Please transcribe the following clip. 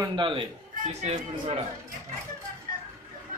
ఉండాలి తీసేప్పుడు కూడా.